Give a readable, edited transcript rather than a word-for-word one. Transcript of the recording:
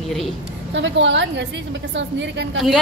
Sendiri. Sampai kewalahan nggak sih? Sampai kesel sendiri kan? Enggak.